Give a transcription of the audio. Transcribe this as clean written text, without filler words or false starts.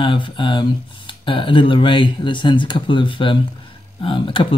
Have a little array that sends a couple of